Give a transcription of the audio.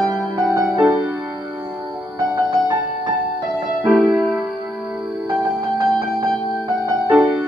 (no speech)